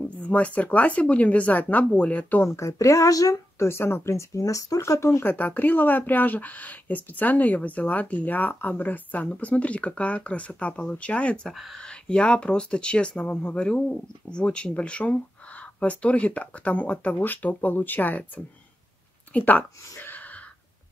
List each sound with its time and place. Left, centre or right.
0.0 s speech: left
2.4 s speech: left
3.5 s speech: left
5.2 s speech: left
11.4 s speech: centre
11.8 s speech: centre